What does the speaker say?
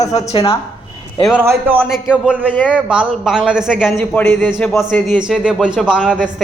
হচ্ছে না। এবার হয়তো অনেক কেউ বলবে যে বাংলাদেশে গেঞ্জি পরিয়ে দিয়েছে, বসিয়ে দিয়েছে, দিয়ে বলছে বাংলাদেশ।